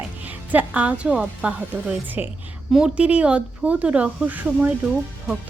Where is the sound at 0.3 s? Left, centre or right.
Centre.